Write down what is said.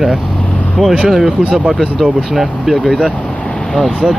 Вон еще наверху собака задолбышная бегает, да? А,